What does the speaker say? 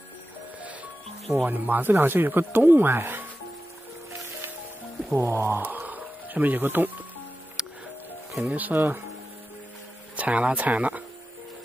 哇，你妈，这里好像有个洞哎！哇，下面有个洞，肯定是惨了惨了。